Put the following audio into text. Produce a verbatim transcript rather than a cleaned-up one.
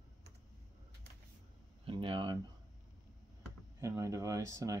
And now I'm in my device and I